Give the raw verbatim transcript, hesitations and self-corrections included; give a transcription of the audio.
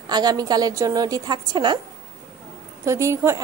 আগামীকালের জন্য এটি থাকছে না। তো দীর্ঘ।